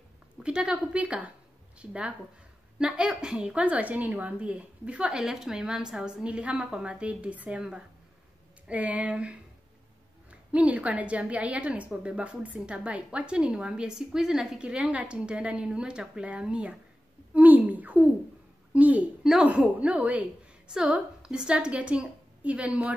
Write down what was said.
Ukitaka kupika, shida yako. Na kwanza wacheni niwaambie, before I left my mom's house, nilihama kwa madhe December. Mi nilikuwa najiambia, "Ai, hata nisipobeba food sintabuy." Wacheni niwaambie, siku hizi nafikirianga ati nitaenda ninunue chakula ya 100. Mimi who nie? No, no way. So you start getting even more.